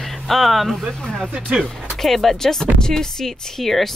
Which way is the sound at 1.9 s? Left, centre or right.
Centre.